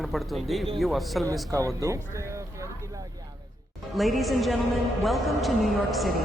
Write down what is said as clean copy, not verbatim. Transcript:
కనపడుతుంది. వ్యూ అస్సలు మిస్ కావద్దు. Ladies and gentlemen, welcome to New York City.